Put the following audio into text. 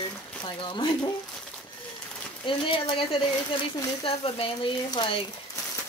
Like all my things. And then, like I said, there is gonna be some new stuff, but mainly like